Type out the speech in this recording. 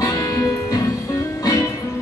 (no speech)